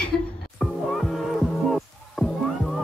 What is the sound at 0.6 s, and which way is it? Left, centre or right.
Music, centre.